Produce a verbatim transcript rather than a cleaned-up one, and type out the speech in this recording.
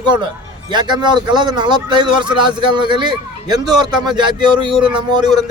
ಯಾಕಂದ್ರೆ ಅವ್ರು ಕಳೆದ ನಲವತ್ತೈದು ವರ್ಷ ರಾಜಕಾರಣದಲ್ಲಿ ಎಂದೂ ಅವ್ರು ತಮ್ಮ ಜಾತಿಯವರು, ಇವರು ನಮ್ಮವರು, ಇವರು.